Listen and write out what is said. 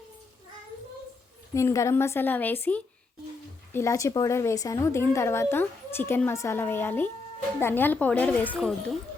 నేను గరం మసాలా వేసి ఇలాచీ పౌడర్ వేసాను. దీని తర్వాత చికెన్ మసాలా వేయాలి. ధనియాల పౌడర్ వేసుకోవద్దు.